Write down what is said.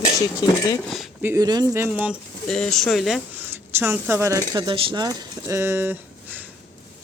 Bu şekilde bir ürün ve mont, şöyle çanta var arkadaşlar.